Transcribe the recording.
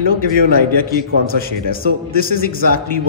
Give you an idea कि ये कौन सा shade है. So this is exactly.